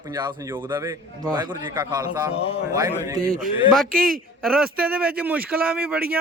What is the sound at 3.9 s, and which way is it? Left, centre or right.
Speech, right.